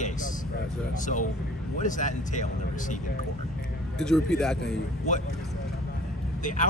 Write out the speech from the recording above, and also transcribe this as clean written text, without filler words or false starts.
Ace. Yes, sir. So what does that entail in the receiving corps? Could you repeat that? I can hear you. What the